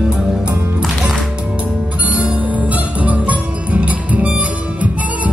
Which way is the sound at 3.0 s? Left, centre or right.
Right.